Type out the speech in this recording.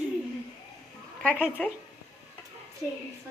काय खायचंय?